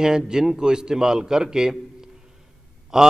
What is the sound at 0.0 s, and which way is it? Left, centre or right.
A man's voice, centre.